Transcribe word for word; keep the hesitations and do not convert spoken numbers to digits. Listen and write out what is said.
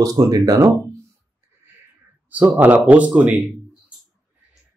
పోసుకొని తింటాను. సో అలా పోసుకొని.